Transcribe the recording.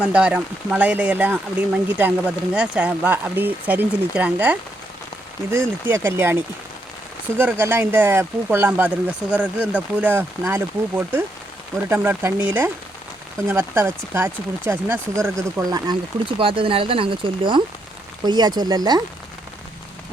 மந்தாரம் மழையில எல்லாம் அப்படி மங்கிட்டாங்க பார்த்துருங்க. அப்படி சரிஞ்சு நிற்கிறாங்க. இது நித்திய கல்யாணி. சுகருக்கெல்லாம் இந்த பூ கொள்ளலாம் பார்த்துருங்க. சுகருக்கு இந்த பூவில் 4 பூ போட்டு ஒரு டம்ளர் தண்ணியில் கொஞ்சம் வத்த வச்சு காய்ச்சி குடிச்சாச்சுன்னா சுகருக்கு இது கொள்ளலாம். நாங்கள் குடிச்சு பார்த்ததுனால தான் நாங்கள் சொல்லுவோம், பொய்யா சொல்லலை.